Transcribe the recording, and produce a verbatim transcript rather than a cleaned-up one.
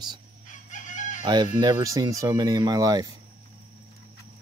I have never seen so many in my life.